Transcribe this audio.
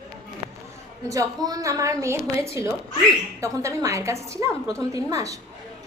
যখন আমার মেয়ে হয়েছিল, তখন তো আমি মায়ের কাছে ছিলাম প্রথম 3 মাস।